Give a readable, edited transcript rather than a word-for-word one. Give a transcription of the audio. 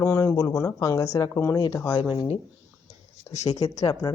আমি বলবো না, ফাঙ্গাসের আক্রমণেই এটা হয় মেনলি। তো সেক্ষেত্রে আপনারা।